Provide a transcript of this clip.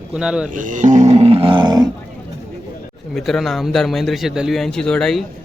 कुणाल वर. मित्रांनो, आमदार महेंद्र शेठ दलवी यांची जोडाई.